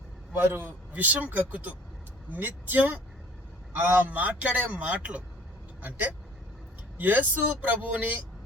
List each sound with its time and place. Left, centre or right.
0.5 s a man's voice: right